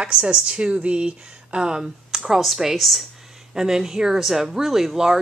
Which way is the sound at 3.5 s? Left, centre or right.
Centre.